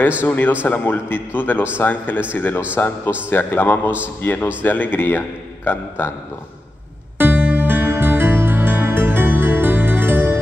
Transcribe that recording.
Eso, unidos a la multitud de los ángeles y de los santos, te aclamamos llenos de alegría, cantando.